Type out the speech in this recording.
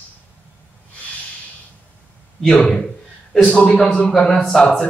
ये हो गया। इसको भी कम से कम करना है 7 से।